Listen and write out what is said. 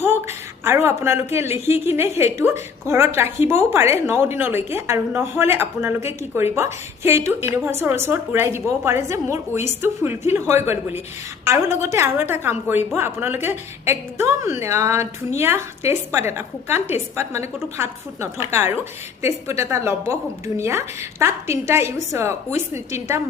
আৰু আপোনালোকে লিখি কিনে সেইটো ঘৰত ৰাখিবও পাৰে 9 দিনলৈকে। আৰু নহ'লে আপোনালোকে কি কৰিব, সেইটো ইউনিভাৰ্চৰ ওচৰত উৰাই দিবও পাৰে যে মোৰ উইচটো ফুলফিল হৈ গ'ল বুলি। আৰু লগতে আৰু এটা কাম কৰিব আপোনালোকে, একদম ধুনীয়া তেজপাত এটা, শুকান তেজপাত, মানে ক'তো ফাট ফুট নথকা আৰু তেজপাত এটা ল'ব খুব ধুনীয়া। তাত তিনিটা উইচ তিনিটা।